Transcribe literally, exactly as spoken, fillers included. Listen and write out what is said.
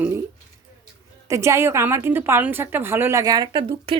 তো যাই হোক, আমার কিন্তু পালং শাকটা ভালো লাগে। আর একটা দুঃখের।